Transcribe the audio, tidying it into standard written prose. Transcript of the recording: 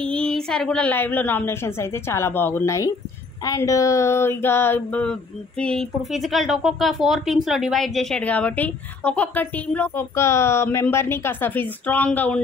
ఈసారి కూడా లైవ్లో నామినేషన్స్ అయితే చాలా బాగున్నాయి. అండ్ ఇక ఇప్పుడు ఫిజికల్ ఒక్కొక్క 4 టీమ్స్లో డివైడ్ చేశాడు కాబట్టి ఒక్కొక్క టీంలో ఒక్కొక్క మెంబర్ని కాస్త స్ట్రాంగ్గా.